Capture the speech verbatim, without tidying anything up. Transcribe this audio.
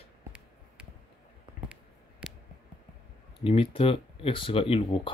Limit x가 일, 오.